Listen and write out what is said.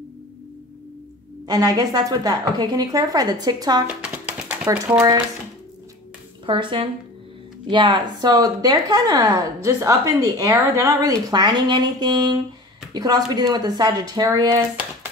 And I guess that's what that... Okay, can you clarify the TikTok for Taurus person? Yeah, so they're kind of just up in the air. They're not really planning anything. You could also be dealing with the Sagittarius.